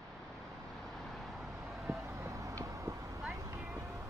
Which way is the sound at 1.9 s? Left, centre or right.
Right.